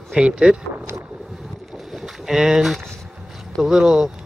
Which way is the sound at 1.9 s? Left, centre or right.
Centre.